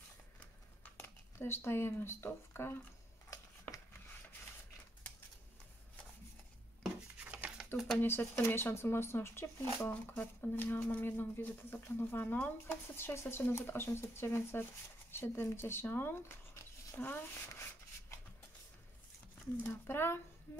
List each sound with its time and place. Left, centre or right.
0.9 s speech: left
7.2 s a sound: right
7.7 s speech: centre
8.0 s speech: left
19.7 s speech: left